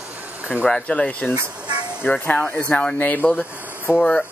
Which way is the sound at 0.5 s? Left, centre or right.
Centre.